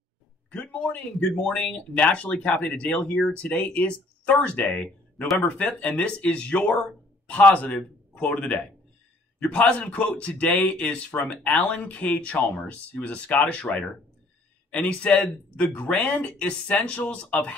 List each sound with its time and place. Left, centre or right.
0.5 s a man's voice: centre